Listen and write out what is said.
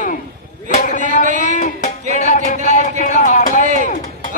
ویکھدے آ بھئی کیہڑا جتدا اے، کیہڑا ہاردا اے۔